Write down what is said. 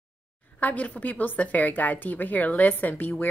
Hi, beautiful people. It's the Fairy God Diva here. Listen, beware.